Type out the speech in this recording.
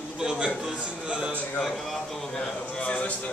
ことが絶対欲しいんじゃないかなと思う。